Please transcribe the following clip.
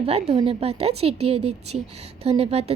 এবার ধনে পাতা ছিটিয়ে দিচ্ছি। ধনে পাতা।